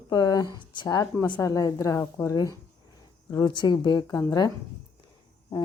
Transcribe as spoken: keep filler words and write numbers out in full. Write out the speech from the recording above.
ಸ್ವಲ್ಪ ಚಾಟ್ ಮಸಾಲೆ ಇದ್ರೆ ಹಾಕೋರಿ, ರುಚಿಗೆ ಬೇಕಂದ್ರೆ.